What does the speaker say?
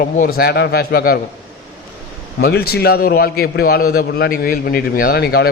ரொம்ப ஒரு சேடான ஃப்ளாஷ்பேக்காக இருக்கும். மகிழ்ச்சி இல்லாத ஒரு வாழ்க்கை எப்படி வாழ்வது அப்படின்லாம் நீங்கள் ஃபீல் பண்ணிட்டு இருப்பீங்க. அதெல்லாம் நீங்கள் கவலை.